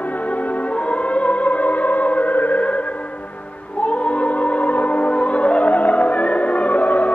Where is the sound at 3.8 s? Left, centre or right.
Left.